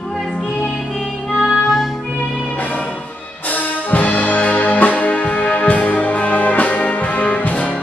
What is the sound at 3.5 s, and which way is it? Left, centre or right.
Music, left.